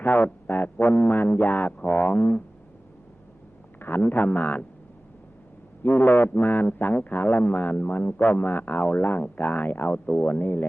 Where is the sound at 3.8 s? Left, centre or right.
Left.